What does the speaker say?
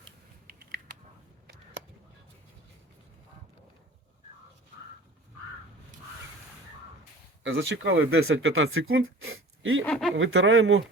Зачекали 10-15 секунд і витираємо.